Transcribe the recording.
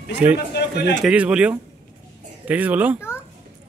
तेजी से बोलियो, तेजी से बोलो।